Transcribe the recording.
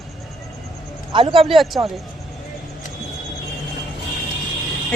আলু কাবলি হচ্ছে আমাদের।